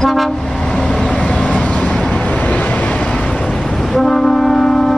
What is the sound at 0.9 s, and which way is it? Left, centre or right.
Vehicle, left.